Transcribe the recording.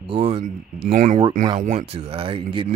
Going to work when I want to, all right, and getting.